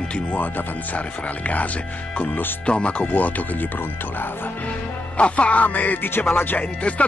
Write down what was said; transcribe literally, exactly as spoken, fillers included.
Continuò ad avanzare fra le case con lo stomaco vuoto che gli brontolava. Ha fame, diceva la gente, sta